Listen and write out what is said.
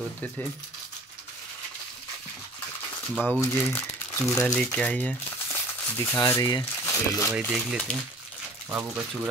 होते थे। बाबू ये चूड़ा लेके आई है, दिखा रही है। चलो भाई देख लेते हैं बाबू का चूड़ा।